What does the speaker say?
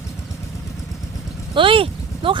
เฮ้ย ลูก